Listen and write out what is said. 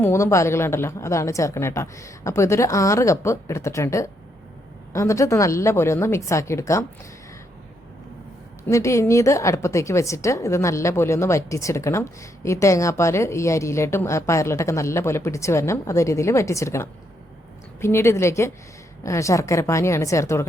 3 പാലുകളുണ്ടല്ലോ, അതാണ് ചേർക്കണേ കേട്ടോ. അപ്പോൾ ഇതൊരു 6 കപ്പ് എടുത്തിട്ടുണ്ട്. എന്നിട്ട് ഇത് നല്ല പോലെ ഒന്ന് മിക്സാക്കി എടുക്കാം. എന്നിട്ട് ഇനി ഇത് അടുപ്പത്തേക്ക് വെച്ചിട്ട് ഇത് നല്ല പോലെ ഒന്ന് വറ്റിച്ചെടുക്കണം. ഈ തേങ്ങാപ്പാൽ ഈ അരിയിലോട്ടും പയറിലോട്ടൊക്കെ നല്ല പോലെ പിടിച്ച് വരണം. അതേ രീതിയിൽ വറ്റിച്ചെടുക്കണം. പിന്നീട് ഇതിലേക്ക് ശർക്കര പാനിയാണ് ചേർത്ത് കൊടുക്കുന്നത്.